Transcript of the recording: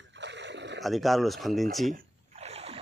అధికారులు స్పందించి.